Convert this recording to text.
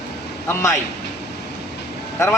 అమ్మాయి. తర్వాత.